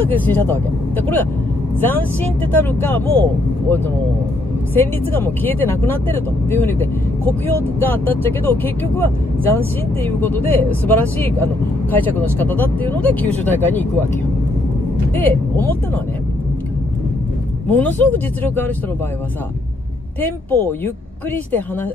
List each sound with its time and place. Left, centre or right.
0.0 s speech: centre
17.6 s speech: centre
20.2 s speech: centre